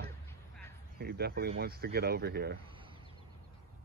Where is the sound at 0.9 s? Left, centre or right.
Right.